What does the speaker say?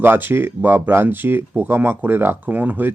গাছে বা ব্রাঞ্চে পোকামাকড়ের আক্রমণ হয়েছে।